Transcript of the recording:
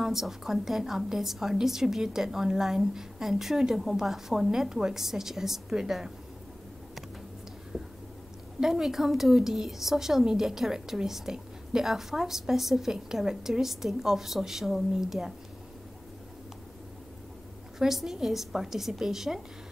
Of content updates are distributed online and through the mobile phone networks such as Twitter. Then we come to the social media characteristic. There are five specific characteristics of social media. Firstly is participation.